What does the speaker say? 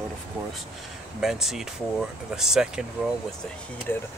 Of course, bench seat for the second row with the heated